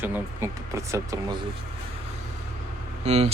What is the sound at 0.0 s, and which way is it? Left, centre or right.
Speech, centre.